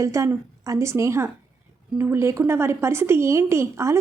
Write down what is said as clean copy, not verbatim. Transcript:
వెళ్తాను అంది స్నేహ. నువ్వు లేకుండా వారి పరిస్థితి ఏంటి?